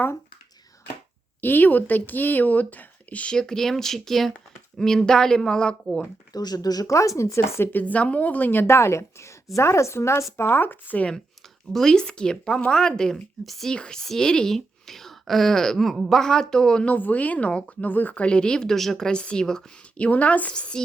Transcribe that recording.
І от такі от ще кремчики миндаль і молоко. Дуже-дуже класні, це все під замовлення. Далі. Зараз у нас по акції блиски, помади всіх серій. Багато новинок, нових кольорів дуже красивих. І у нас всі.